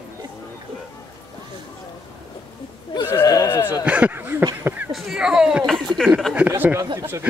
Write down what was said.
Jeszcze jest gorąco, trzeba. Dwie szklanki.